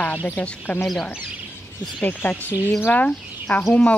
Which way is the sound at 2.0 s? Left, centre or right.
Left.